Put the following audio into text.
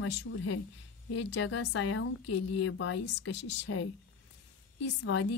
मशहूर है। ये जगह सयाहों के लिए बाइस कशिश है। इस वादी।